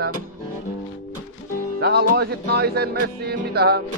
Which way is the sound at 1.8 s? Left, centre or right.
Right.